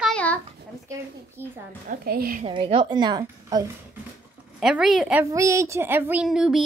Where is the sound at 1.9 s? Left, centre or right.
Right.